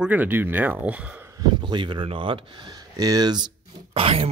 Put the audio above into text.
We're going to do now, believe it or not, is I am